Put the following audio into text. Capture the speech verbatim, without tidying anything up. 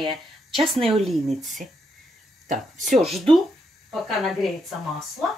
Частные олійниці. Так, все, жду, пока нагреется масло.